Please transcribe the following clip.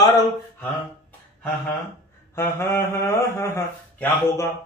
रहा हूं, हाँ हाँ हाँ हाँ हाँ हाँ हाँ हाँ, क्या होगा?